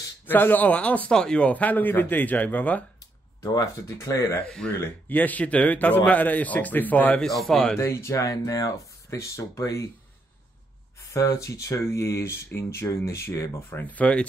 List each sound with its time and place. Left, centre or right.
0.3 s a man's voice: left
1.1 s speech: centre
1.5 s a man's voice: left
3.5 s speech: left
4.5 s speech: centre
5.0 s a man's voice: left
7.2 s a man's voice: centre
7.8 s speech: left
8.3 s speech: left
9.1 s speech: left
11.1 s speech: left
13.8 s a man's voice: left